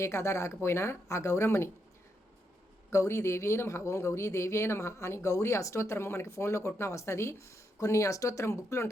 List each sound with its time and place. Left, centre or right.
0.0 s speech: left
2.9 s speech: left